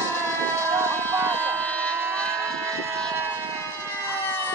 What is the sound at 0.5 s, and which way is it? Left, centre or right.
Vehicle, right.